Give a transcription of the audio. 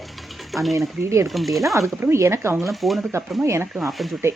ஆனால் எனக்கு வீடியோ எடுக்க முடியலை. அதுக்கப்புறமா எனக்கு அவங்களாம் போனதுக்கப்புறமா எனக்கு ஆப்பம் சுட்டேன்.